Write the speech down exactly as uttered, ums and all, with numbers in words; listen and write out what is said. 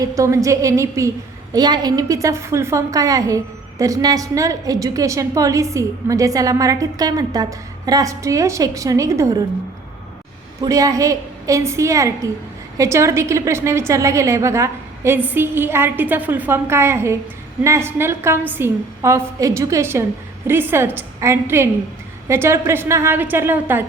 तो म्हणजे N E P. या एन ई पीचा फुल फॉर्म काय आहे? तर national education policy, म्हणजे त्याला मराठीत काय म्हणतात? राष्ट्रीय शैक्षणिक धोरण. पुढे आहे N C E R T. ह्याच्यावर देखील प्रश्न विचारला गेला आहे बघा. N C E R टीचा फुल फॉर्म काय आहे? National Council of Education Research and Training. याच्यावर प्रश्न हा विचारला होता.